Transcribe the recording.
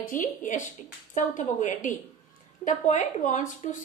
चौथं बघूया, D. The poet wants to.